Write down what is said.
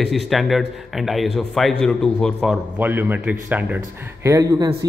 standards and ISO 5024 for volumetric standards. Here you can see